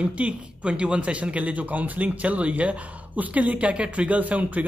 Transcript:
2021 session के लिए जो काउंसलिंग चल रही है उसके लिए क्या क्या ट्रिगर्स हैं, उन ट्रिगर्स।